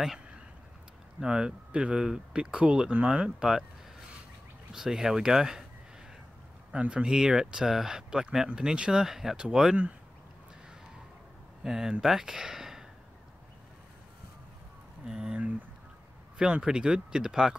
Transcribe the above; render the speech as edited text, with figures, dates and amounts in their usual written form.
No, a bit cool at the moment, but we'll see how we go. Run from here at Black Mountain Peninsula out to Woden and back, and feeling pretty good. Did the park